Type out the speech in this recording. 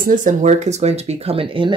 Business and work is going to be coming in.